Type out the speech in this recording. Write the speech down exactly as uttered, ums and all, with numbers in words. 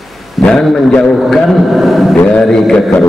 Dan menjauhkan dari kekeruhan.